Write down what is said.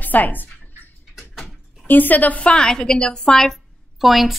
Size. Instead of 5, we're going to have 5 point.